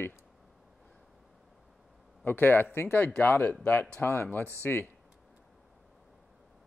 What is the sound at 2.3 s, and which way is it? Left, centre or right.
Speech, left.